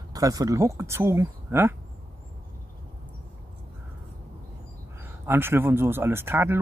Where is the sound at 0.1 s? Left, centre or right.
Centre.